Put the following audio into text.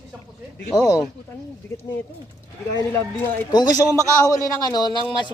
Oo. Bigat na ito. Hindi kaya ni Lovely nga ito. Kung gusto mo makahuli ng ano, ng mas